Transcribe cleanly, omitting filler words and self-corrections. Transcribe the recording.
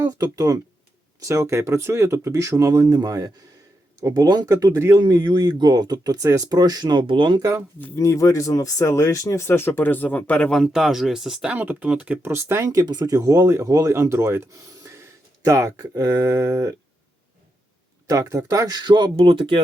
Тобто все окей, працює, тобто більше оновлень немає. Оболонка тут Realme UI Go, тобто це є спрощена оболонка, в ній вирізано все лишнє, все, що перевантажує систему, тобто воно таке простеньке, по суті, голий, голий Android. Так. Що було таке?